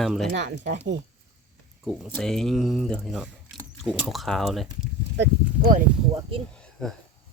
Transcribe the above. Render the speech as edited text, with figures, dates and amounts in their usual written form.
ามเลย น้ำใส่ กุ้งเต็งเดี๋ยวพี่น้อง กุ้งขาวๆเลย ไปก้อยเลยขัวกิน